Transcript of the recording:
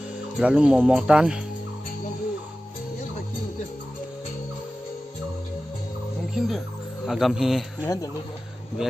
Lalum mong mong tan. Agam hi. Ve.